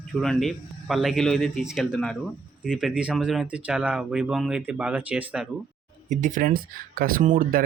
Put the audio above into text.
చూడండి, పల్లకిలో అయితే తీసుకెళ్తున్నారు. ఇది ప్రతి సంవత్సరం అయితే చాలా వైభవంగా అయితే బాగా చేస్తారు. ఇది ఫ్రెండ్స్ కసుమూర్.